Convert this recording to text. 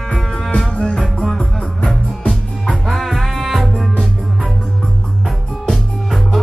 Pardonnez-moi, pardonnez-moi.